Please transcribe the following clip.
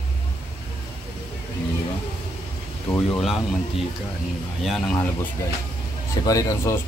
Di ba? Tuyo lang, mantika. Di ba? Yan ang halabos guys. Separate ang sauce.